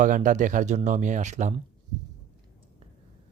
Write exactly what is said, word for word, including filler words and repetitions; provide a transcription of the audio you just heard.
বাগানটা দেখার জন্য আমি আসলাম।